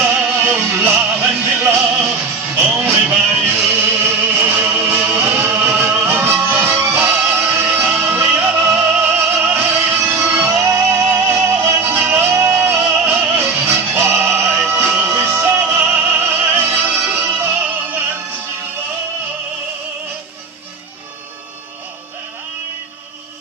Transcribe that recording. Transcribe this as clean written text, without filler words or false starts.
Love, love and be loved only by you. Why are we alive? Love and be loved. Why do we survive? Love and be loved. All that I do.